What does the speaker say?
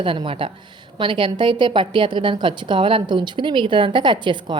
అనమాట. మనకి ఎంతైతే పట్టి అతకడానికి ఖర్చు కావాలో అంత ఉంచుకుని మిగతాదంతా కట్ చేసుకోవాలి.